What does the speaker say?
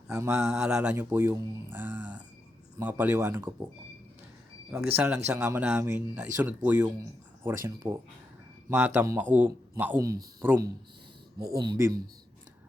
Maaalala nyo po yung mga paliwanag ko po. Magdasal lang isang ama namin, isunod po yung orasyon po. Matam maum rum muum bim.